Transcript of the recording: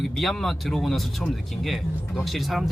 미얀마 들어오고 나서 처음 느낀 게 확실히 사람들.